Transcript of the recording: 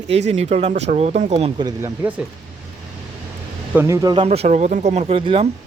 এই যে নিউট্রালটা আমরা সর্বপ্রথম কমন করে দিলাম, ঠিক আছে? তো নিউট্রালটা আমরা সর্বপ্রথম কমন করে দিলাম।